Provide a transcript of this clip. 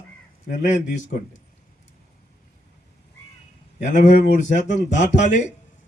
నిర్ణయం తీసుకోండి. 83% దాటాలి.